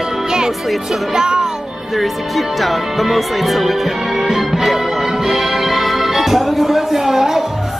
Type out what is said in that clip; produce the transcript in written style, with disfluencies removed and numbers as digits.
Yeah, mostly it's so that we can, there is a cute dog, but mostly it's so we can get warm. Have a good birthday, all right?